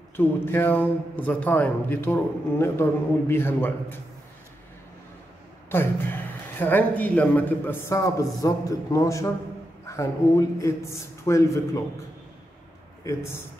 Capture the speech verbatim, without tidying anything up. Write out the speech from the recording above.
To tell the time، دي طرق نقدر نقول بيها الوقت. طيب، عندي لما تبقى الساعة بالظبط اتناشر هنقول it's twelve o'clock. It's.